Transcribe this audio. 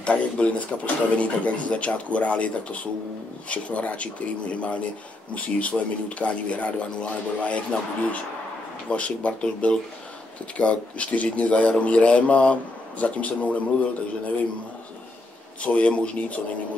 Tak, jak byli dneska postavení, tak jak ze začátku hráli, tak to jsou všechno hráči, kteří minimálně musí svoje minutkání vyhrát 2-0 nebo 2-1, budiž. Vašek Bartoš byl teďka 4 dny za Jaromírem a zatím se mnou nemluvil, takže nevím, co je možný, co není možný.